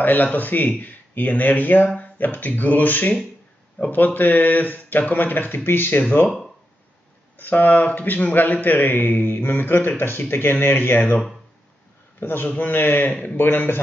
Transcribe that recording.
Ελαττωθεί η ενέργεια από την κρούση, οπότε και ακόμα και να χτυπήσει εδώ, θα χτυπήσει με μικρότερη ταχύτητα και ενέργεια εδώ. Θα σωθούν, μπορεί να μην πεθάνουν.